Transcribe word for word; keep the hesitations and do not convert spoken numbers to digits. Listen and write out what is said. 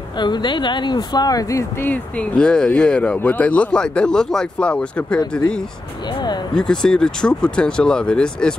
Uh, they not even flowers. These these things. Yeah, yeah, though. But they look like they look like flowers compared to these. Yeah. You can see the true potential of it. It's it's.